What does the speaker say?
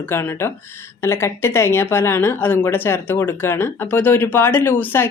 കൊടുക്കുകയാണ് കേട്ടോ. നല്ല കട്ടി തേങ്ങാപ്പാലാണ്, അതും കൂടെ ചേർത്ത് കൊടുക്കുകയാണ്. അപ്പോൾ ഇത് ഒരുപാട് ലൂസാക്കി.